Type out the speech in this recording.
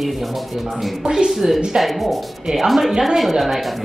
いうふうに思っています。オフィス自体も、あんまりいらないのではないか。